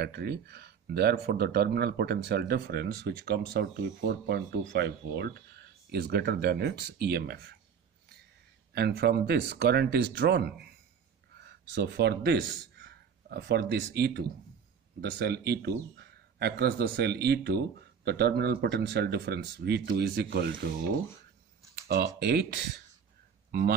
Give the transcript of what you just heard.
Battery. Therefore, the terminal potential difference, which comes out to be 4.25 volt, is greater than its EMF. And from this, current is drawn. So for this E2, the cell E2, across the cell E2, the terminal potential difference V2 is equal to 8